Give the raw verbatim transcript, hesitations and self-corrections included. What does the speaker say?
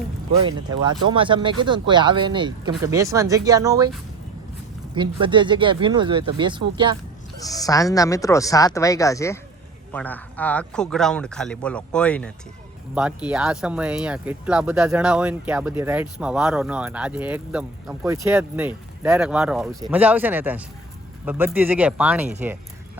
કોઈ નથી આવ્યું. આ ચોમાસામાં મેં કીધું ને કોઈ આવે નહીં, કેમ કે બેસવાની જગ્યા ન હોય. ભીન બધે જગ્યાએ ભીનું જ હોય તો બેસવું ક્યાં? સાંજના મિત્રો સાત વાગ્યા છે, પણ આ આખું ગ્રાઉન્ડ ખાલી, બોલો, કોઈ નથી. બાકી આ સમયે અહીંયા કેટલા બધા જણા હોય ને કે આ બધી રાઇડ્સમાં વારો ન આવે ને આજે એકદમ આમ કોઈ છે જ નહીં, ડાયરેક્ટ વારો આવશે. મજા આવશે ને ત્યાં? બધી જગ્યાએ પાણી છે.